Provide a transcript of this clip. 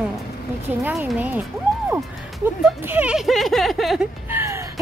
이 개냥이네. 어머! 어떡해!